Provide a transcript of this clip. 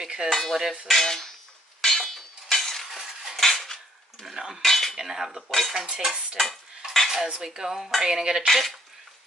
Because what if the... No, I'm gonna have the boyfriend taste it as we go. Are you gonna get a chip?